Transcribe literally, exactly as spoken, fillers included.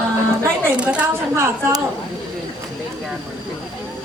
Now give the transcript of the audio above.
ได้เต็มก็เจ้าช่างภาพเจ้า